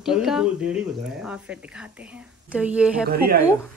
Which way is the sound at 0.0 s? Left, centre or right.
Centre.